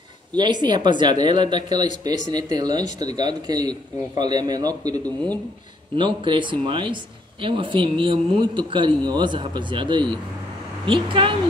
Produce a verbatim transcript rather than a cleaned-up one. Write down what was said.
E é isso aí, rapaziada. Ela é daquela espécie Netherland, tá ligado? Que, como eu falei, é a menor coelha do mundo. Não cresce mais. É uma fêmea muito carinhosa, rapaziada, aí. Vem cá,